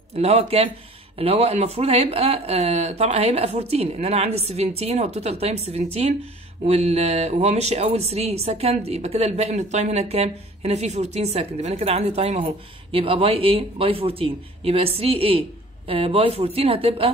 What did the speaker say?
اللي هو كام؟ اللي هو المفروض هيبقى طبعا هيبقى 14، ان أنا عندي 17، هو ال total time 17، وهو مشي أول 3 second، يبقى كده الباقي من ال time هنا كام؟ هنا في 14 second، يبقى أنا كده عندي time اهو، يبقى by إيه؟ by 14، يبقى 3a by 14 هتبقى.